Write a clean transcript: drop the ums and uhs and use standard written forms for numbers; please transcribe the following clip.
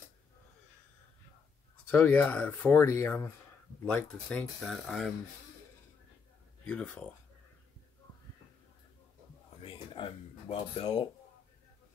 So yeah, at 40, I'm like to think that I'm beautiful. I mean, I'm well built.